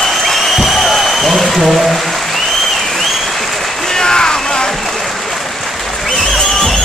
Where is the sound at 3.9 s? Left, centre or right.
Left.